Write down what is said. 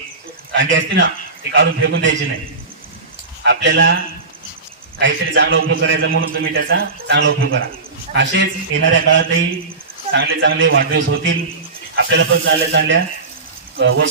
कांडी असते ना, ती काढून फेकून द्यायची नाही. आपल्याला काहीतरी चांगला उपयोग करायचा म्हणून तुम्ही त्याचा चांगला उपयोग करा. असेच येणाऱ्या काळातही चांगले चांगले वाढदिवस होतील. आपल्याला पण चांगल्या चांगल्या.